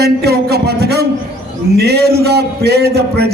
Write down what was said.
అంటే ఒక పథకం నేరుగా పేద ప్రజ.